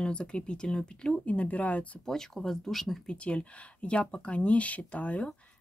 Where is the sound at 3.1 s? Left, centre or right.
Left.